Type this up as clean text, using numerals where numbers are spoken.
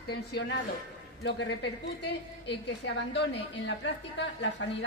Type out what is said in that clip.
Tensionado, lo que repercute en que se abandone en la práctica la sanidad.